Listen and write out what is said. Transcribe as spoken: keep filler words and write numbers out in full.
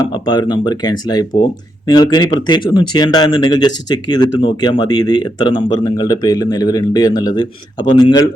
അപ്പോൾ ആ ഒരു നമ്പർ ക്യാൻസലായി പോകും. നിങ്ങൾക്ക് ഇനി പ്രത്യേകിച്ച് ഒന്നും ചെയ്യേണ്ട എന്നുണ്ടെങ്കിൽ ജസ്റ്റ് ചെക്ക് ചെയ്തിട്ട് നോക്കിയാൽ മതി, ഇത് എത്ര നമ്പർ നിങ്ങളുടെ പേരിൽ നിലവിലുണ്ട് എന്നുള്ളത്. അപ്പോൾ നിങ്ങൾ.